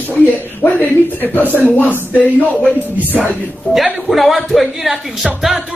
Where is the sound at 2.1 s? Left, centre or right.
Left.